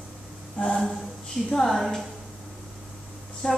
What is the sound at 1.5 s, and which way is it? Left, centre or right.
Speech, centre.